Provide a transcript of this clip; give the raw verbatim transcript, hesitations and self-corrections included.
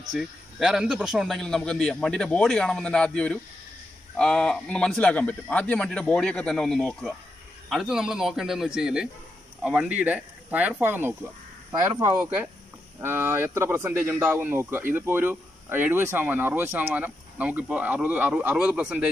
വേറെ എന്ത് പ്രശ്നം ഉണ്ടെങ്കിലും നമുക്ക് എന്ത് ചെയ്യാം, വണ്ടിയുടെ ബോഡി കാണുമ്പോൾ തന്നെ ആദ്യം ഒരു ഒന്ന് മനസ്സിലാക്കാൻ പറ്റും. ആദ്യം വണ്ടിയുടെ ബോഡിയൊക്കെ തന്നെ ഒന്ന് നോക്കുക. അടുത്ത് നമ്മൾ നോക്കേണ്ടതെന്ന് വെച്ച് കഴിഞ്ഞാൽ വണ്ടിയുടെ ടയർ ഭാഗം നോക്കുക. ടയർ ഭാഗമൊക്കെ എത്ര പെർസെൻറ്റേജ് ഉണ്ടാകും നോക്കുക. ഇതിപ്പോൾ ഒരു എഴുപത് ശതമാനം അറുപത് ശതമാനം നമുക്കിപ്പോൾ അറുപത് അറുപത് പെർസെൻറ്റേജ്.